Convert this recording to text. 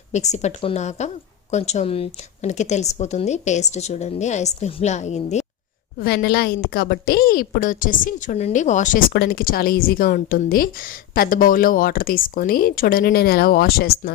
Mixie పట్టుకున్నాక కొంచెం మనకి తెలిసిపోతుంది పేస్ట్. చూడండి, ఐస్ క్రీమ్లా అయింది, వెన్నెలా అయింది. కాబట్టి ఇప్పుడు వచ్చేసి చూడండి, వాష్ చేసుకోవడానికి చాలా ఈజీగా ఉంటుంది. పెద్ద బౌల్లో వాటర్ తీసుకొని చూడండి నేను ఎలా వాష్ చేస్తున్నాను.